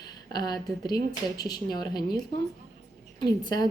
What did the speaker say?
Дедрінк – це очищення організму. І це